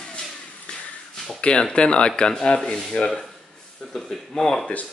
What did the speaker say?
Okay, and then I can add in here a little bit more this